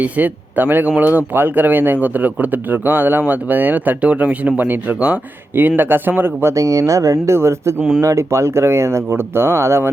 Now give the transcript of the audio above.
தமிழகம் முழுவதும் பால் கறவை இயந்திரம் கொடுத்துட்ருக்கோம். அதெல்லாம் பார்த்தீங்கன்னா தட்டு ஓட்டுற மிஷினும் பண்ணிகிட்ருக்கோம். இந்த கஸ்டமருக்கு பார்த்தீங்கன்னா 2 வருஷத்துக்கு முன்னாடி பால் கறவை இயந்திரம் கொடுத்தோம். அதை வந்து.